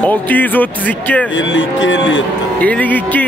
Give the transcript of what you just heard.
632 52 57. 52.